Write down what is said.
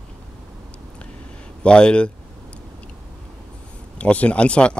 Weil aus den